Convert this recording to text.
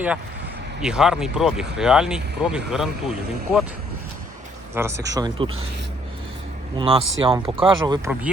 І гарний пробіг, реальний пробіг гарантую. Він код. Зараз, якщо він тут у нас, я вам покажу, ви проб'єте.